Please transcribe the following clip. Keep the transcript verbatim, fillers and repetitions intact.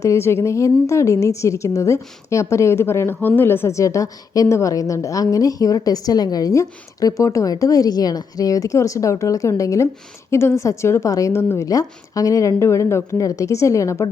രേവതി ചോദിക്കുന്നത്, എന്താടി നീ ചിരിക്കുന്നത്? അപ്പോൾ രേവതി പറയണം, ഒന്നുമില്ല സച്ചേട്ടാ എന്ന് പറയുന്നുണ്ട്. അങ്ങനെ ഇവർ ടെസ്റ്റെല്ലാം കഴിഞ്ഞ് റിപ്പോർട്ടുമായിട്ട് വരികയാണ്. രേവതിക്ക് കുറച്ച് ഡൗട്ടുകളൊക്കെ ഉണ്ടെങ്കിലും ഇതൊന്നും സച്ചിയോട് പറയുന്നൊന്നുമില്ല. അങ്ങനെ രണ്ടുപേരും ഡോക്ടറിന്റെ അടുത്തേക്ക് ചെല്ലുകയാണ്. അപ്പോൾ.